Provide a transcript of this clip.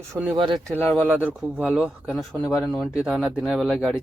শনিবারে ট্রেলারওয়ালাদের খুব ভালো, কেন শনিবারে নো এন্ট্রি থাকে না, দিনের বেলায় গাড়ি।